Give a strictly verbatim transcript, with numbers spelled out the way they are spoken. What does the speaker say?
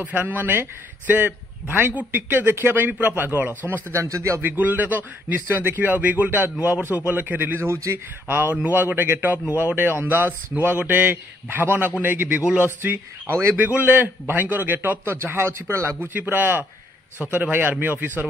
Fan ମାନେ ସେ ଭାଇଙ୍କୁ ଟିକେ ଦେଖିବା ପାଇଁ ବି ପୁରା ପାଗଳ, ସମସ୍ତେ ଜାଣିଛନ୍ତି। ଆଉ ବିଗୁଲରେ ତ ନିଶ୍ଚୟ ଦେଖିବେ। ଆଉ ବିଗୁଲଟା ନୂଆ ବର୍ଷ ଉପଲକ୍ଷେ ରିଲିଜ ହେଉଛି। ଆଉ ନୂଆ ଗୋଟେ ଗେଟଅପ୍, ନୂଆ ଗୋଟେ ଅନ୍ଦାଜ, ନୂଆ ଗୋଟେ ଭାବନାକୁ ନେଇକି ବିଗୁଲ ଆସୁଛି। ଆଉ ଏ ବିଗୁଲରେ ଭାଇଙ୍କର ଗେଟଅପ୍ ତ ଯାହା ଅଛି ପୁରା ଲାଗୁଛି ପୁରା ସତରେ ଭାଇ ଆର୍ମି ଅଫିସର।